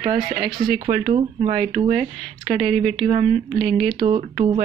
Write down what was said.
Pass x is equal to y2 है, इसका derivative हम लेंगे तो 2y।